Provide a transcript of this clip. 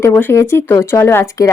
বসে গেছি। তো চলো আজকে।